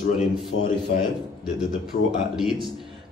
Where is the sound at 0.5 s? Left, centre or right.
Left.